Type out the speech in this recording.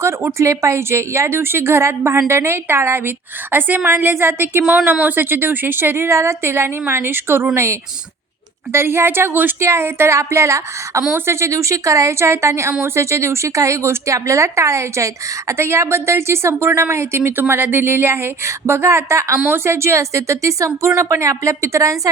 उठले पाहिजे. या दिवशी घरात भांडणे टाळावीत. असे मानले जाते की मौन अमावस्येच्या दिवशी शरीराला तेलाने मालिश करू नये. तर ह्या ज्या गोष्टी आहेत तर आपल्याला अमावस्येच्या दिवशी करायच्या आहेत आणि अमावस्येच्या दिवशी काही गोष्टी आपल्याला टाळायच्या आहेत. आता याबद्दलची संपूर्ण माहिती मी तुम्हाला दिलेली आहे. बघा, आता अमावस्या जी असते तर ती संपूर्णपणे आपल्या पितरांसाठी.